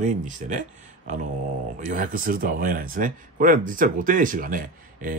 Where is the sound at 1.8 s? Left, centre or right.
Right.